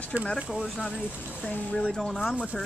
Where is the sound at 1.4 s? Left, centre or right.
Left.